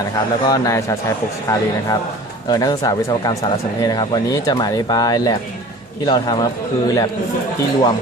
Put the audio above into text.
นะครับแล้วก็นายชาชัยปุกชาลีนะครับนักศึกษาวิศวกรรมสารสนเทศนะครับ วันนี้จะมาอธิบายแลบที่เราทำครับคือแลบที่รวม